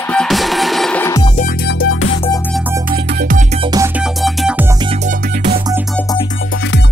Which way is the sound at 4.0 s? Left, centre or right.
Centre.